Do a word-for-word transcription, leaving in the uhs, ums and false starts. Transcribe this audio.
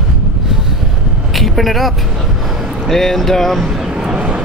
Keeping it up. And um,